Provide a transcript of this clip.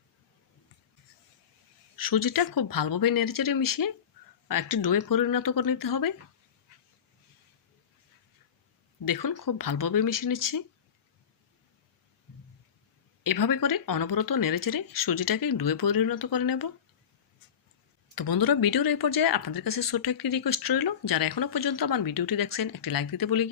সুজিটা খুব ভালোভাবে নেড়েচেড়ে মিশিয়ে একটি ডোয়ে পরিণত করে নিতে হবে। দেখুন, খুব ভালোভাবে মিশিয়ে নিচ্ছি। এভাবে করে অনবরত নেড়েচেড়ে সুজিটাকে ডোয়ে পরিণত করে নেব। তো বন্ধুরা, ভিডিওর এই পর্যায়ে আপনাদের কাছে ছোট্ট একটি রিকোয়েস্ট রইল, যারা এখনও পর্যন্ত আমার ভিডিওটি দেখছেন একটি লাইক দিতে ভুলে।